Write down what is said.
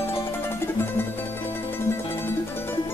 (no speech)